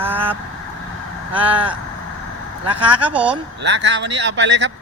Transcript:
ครับ ราคาครับผม ราคาวันนี้เอาไปเลยครับ